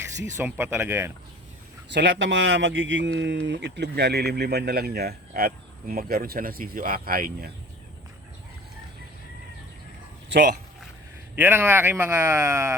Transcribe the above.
Season pa talaga yan. So lahat ng mga magiging itlog niya, lilimliman na lang niya at kung magkaroon siya ng sisiw, akayin niya. So, yan ang aking mga